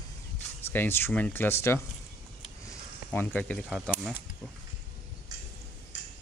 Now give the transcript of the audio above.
इसका instrument cluster on करके दिखाता हूँ मैं आपको।